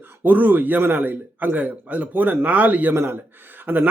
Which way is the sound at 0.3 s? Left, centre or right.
Right.